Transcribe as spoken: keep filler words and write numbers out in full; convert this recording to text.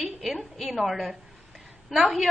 In in order. Now here.